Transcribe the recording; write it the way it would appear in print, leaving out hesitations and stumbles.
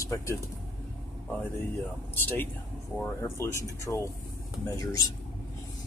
Inspected by the state for air pollution control measures.